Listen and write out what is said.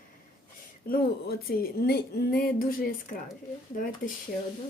Ну, оці не дуже яскраві. Давайте ще одну.